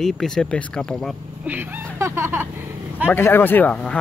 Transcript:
I, P, C, P, S, K, P, Va que sea algo así, va. Ajá.